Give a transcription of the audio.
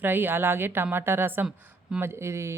Fry, అలాగే టమాటా రసం, ఇది.